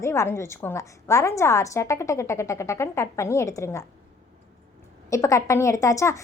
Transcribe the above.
வரைஞ்சி வச்சுக்கோங்க. வரைஞ்ச ஆர்ச்சை டக்கு டக்கு டக்கு டக்கு டக்குன்னு கட் பண்ணி எடுத்துருங்க. இப்போ கட் பண்ணி எடுத்தாச்சா?